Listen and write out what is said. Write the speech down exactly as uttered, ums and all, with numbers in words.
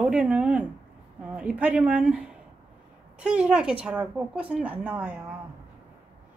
올해는 어, 이파리만 튼실하게 자라고 꽃은 안 나와요.